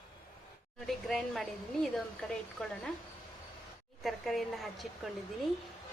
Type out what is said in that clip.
ನೋಡಿ, ಗ್ರೈಂಡ್ ಮಾಡಿದ್ದೀನಿ. ಇದೊಂದು ಕಡೆ ಇಟ್ಕೊಳ್ಳೋಣ. ಈ ತರಕಾರಿ ಎಲ್ಲ ಹಚ್ಚಿಟ್ಕೊಂಡಿದ್ದೀನಿ.